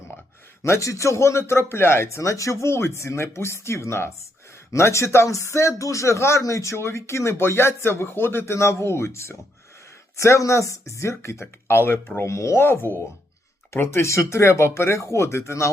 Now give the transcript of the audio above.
Наче цього не трапляється, наче вулиці не пусті в нас, наче там все дуже гарно і чоловіки не бояться виходити на вулицю. Це в нас зірки такі. Але про мову, про те, що треба переходити на